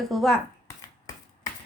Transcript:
ก็คือว่า